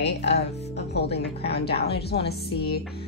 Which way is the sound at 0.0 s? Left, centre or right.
Left.